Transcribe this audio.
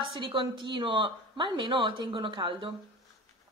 Di continuo, ma almeno tengono caldo.